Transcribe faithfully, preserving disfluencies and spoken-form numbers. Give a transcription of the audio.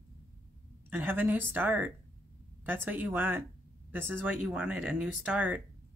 And have a new start. That's what you want. This is what you wanted, a new start.